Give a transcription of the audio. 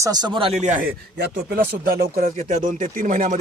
समोर आलेली आहे. या तोफेला सुद्धा लवकरच येत्या 2 ते 3 महिन्यामध्ये.